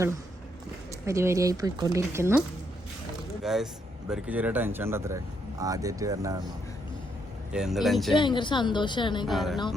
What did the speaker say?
വരി വരിയായി പോയിക്കൊണ്ടിരിക്കുന്നു. ഗൈസ്, ഇവർക്ക് ചെറിയ ടെൻഷൻ ഉണ്ട് അത്രേ, ആദ്യമായിട്ട് വരണ കാരണം. എന്ത് ടെൻഷൻ? എനിക്ക് ഭയങ്കര സന്തോഷമാണ്, കാരണം.